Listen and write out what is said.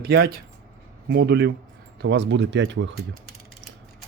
5 модулів, то у вас буде 5 виходів.